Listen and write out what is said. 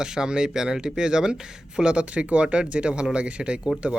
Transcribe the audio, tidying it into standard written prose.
সামনে এই প্যানেলটি পেয়ে যাবেন। ফুলাতা 3/4, যেটা ভালো লাগে সেটাই করতে পারবেন।